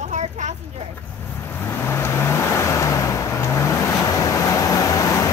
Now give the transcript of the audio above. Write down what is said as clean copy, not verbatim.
Hard passenger.